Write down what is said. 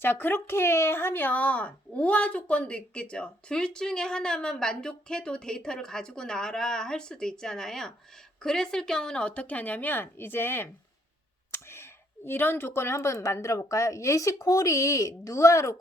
자, 그렇게 하면 OR 조건도 있겠죠. 둘 중에 하나만 만족해도 데이터를 가지고 나와라 할 수도 있잖아요. 그랬을 경우는 어떻게 하냐면 이제 이런 조건을 한번 만들어 볼까요? 예시 col이 누아로.